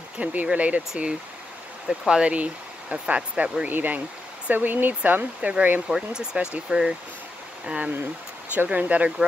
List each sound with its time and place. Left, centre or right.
0.2 s speech: right
5.9 s speech: centre; by 9.1 s right